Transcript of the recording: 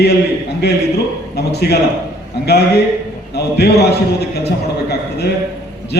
ಕೈಯಲ್ಲಿ ಅಂಗೈಯಲ್ಲಿದ್ರು ನಮಗ್ ಸಿಗಲ್ಲ. ಹಂಗಾಗಿ ನಾವು ದೇವರ ಆಶೀರ್ವಾದ ಕೆಲಸ ಮಾಡಬೇಕಾಗ್ತದೆ.